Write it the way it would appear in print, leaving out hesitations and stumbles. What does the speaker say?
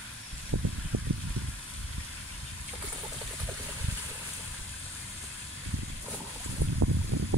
(no speech)